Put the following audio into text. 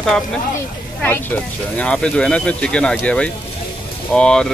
था आपने? अच्छा, यहाँ पे जो है ना इसमें चिकन आ गया भाई। और।